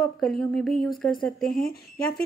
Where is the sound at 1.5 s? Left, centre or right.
Left.